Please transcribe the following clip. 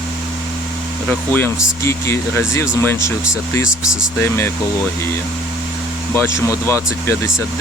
Рахуємо, в скільки разів зменшився тиск в системі екології. Бачимо 2059.